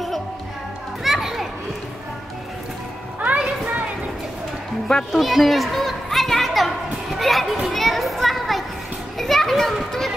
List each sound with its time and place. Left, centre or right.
1.0 s children playing: centre
3.2 s a sound: right
5.1 s children playing: centre